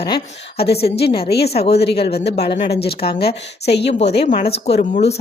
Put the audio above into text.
வரேன். அதை செஞ்சு நிறைய சகோதரிகள் வந்து பலனடைஞ்சிருக்காங்க. செய்யும் போதே மனசுக்கு ஒரு முழு